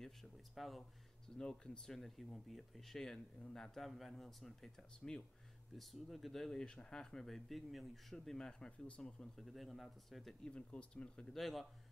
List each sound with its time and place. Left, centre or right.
0.0 s a man's voice: centre
1.4 s a man's voice: centre
9.4 s a man's voice: centre
10.4 s speech: left
11.3 s a man's voice: centre